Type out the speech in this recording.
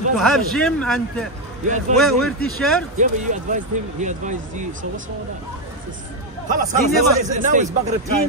To have gym and wear t-shirt. Yeah, but you advised him, he advised you. So what's wrong with that? خلاص خلاص، now is Maghrib time.